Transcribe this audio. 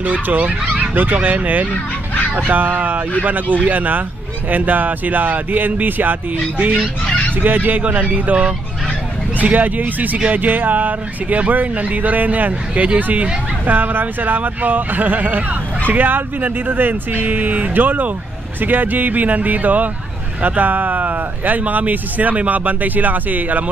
Lucho, Lucho Kennel. At yung iba nag-uwian na. And sila DNB, si Ate Bing, si Kuya Diego nandito, si Kuya JC, si Kuya JR, si Kuya Bern nandito rin yan. Kuya JC, maraming salamat po. Si Kuya Alvin nandito din, si Jolo, si Kuya JB nandito. At yan, yung mga misis nila, may mga bantay sila kasi alam mo.